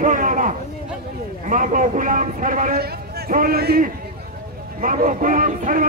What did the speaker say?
مامو غلام سرور سولنگي، مامو غلام سرور.